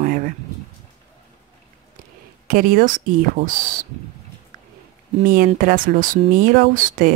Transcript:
Queridos hijos, mientras los miro a ustedes,